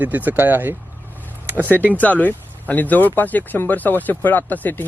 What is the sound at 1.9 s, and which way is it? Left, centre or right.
Speech, left.